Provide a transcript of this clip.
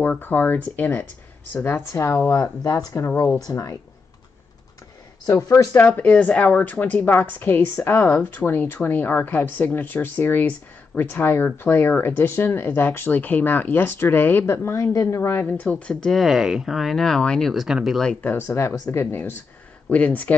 Cards in it. So that's how that's going to roll tonight. So first up is our 20-box case of 2020 Archive Signature Series Retired Player Edition. It actually came out yesterday, but mine didn't arrive until today. I know, I knew it was going to be late though, so that was the good news. We didn't schedule